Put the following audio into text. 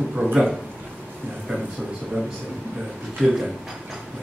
Program yang akan saudara-saudara bisa pikirkan.